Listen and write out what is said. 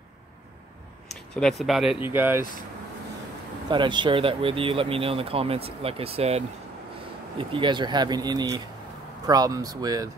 So that's about it, you guys. Thought I'd share that with you. Let me know in the comments, like I said, if you guys are having any problems with